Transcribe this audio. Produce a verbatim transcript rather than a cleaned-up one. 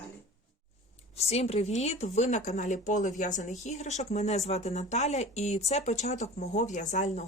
Всім привіт! Ви на каналі Поле в'язаних іграшок. Мене звати Наталя, і це початок мого в'язального.